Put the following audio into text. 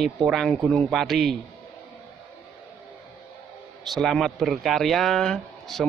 Porang Gunung Pati. Selamat berkarya.